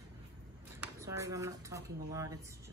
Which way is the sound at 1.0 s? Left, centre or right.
Centre.